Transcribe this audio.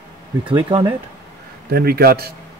We click on it. Then we got